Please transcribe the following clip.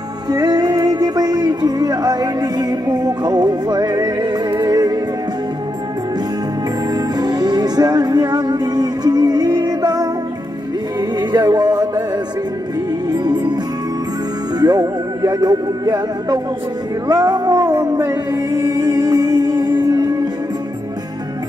这个悲剧爱你不可非。你想念的记得，你在我的心里，永远永远都是那么美。